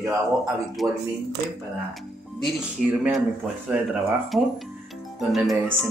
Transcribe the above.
Yo hago habitualmente para dirigirme a mi puesto de trabajo, donde me